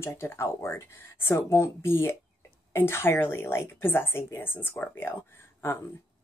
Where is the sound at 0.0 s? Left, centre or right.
Left.